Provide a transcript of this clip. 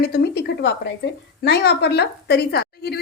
तुम्ही तिखट वापरायचे, नाही वापरलं तरी चालेल. हिरवी.